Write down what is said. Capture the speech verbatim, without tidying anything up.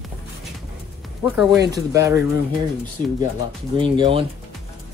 Work our way into the battery room here. You can see we've got lots of green going.